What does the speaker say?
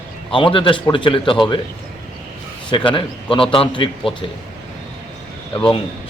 আমাদের দেশ পরিচালিত হবে সেখানে গণতান্ত্রিক পথে এবং।